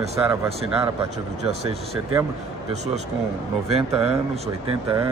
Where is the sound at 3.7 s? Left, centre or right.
Centre.